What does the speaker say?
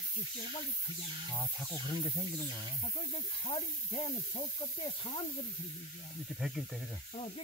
빨리 크잖아. 아, 자꾸 그런 게 생기는구나. 아, 그래서 칼이 되면 속 껍데기 상한 그런 생기죠. 이렇게 벗길 때, 그죠? 어.